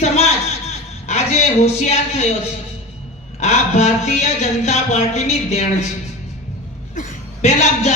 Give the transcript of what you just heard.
સમાજ આજે હોશિયાર થયો છે. આ ભારતીય જનતા પાર્ટીની દેણ છે. પેલા.